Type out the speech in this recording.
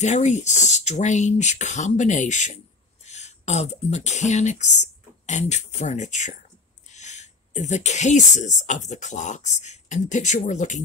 Very strange combination of mechanics and furniture. The cases of the clocks, and the picture we're looking